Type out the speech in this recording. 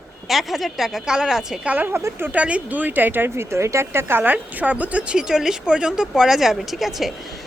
1000 টাকা। কালার আছে, কালার হবে টোটালি দুইটা এটার ভিতর। এটা একটা কালার, সর্বোচ্চ 46 পর্যন্ত পরা যাবে, ঠিক আছে।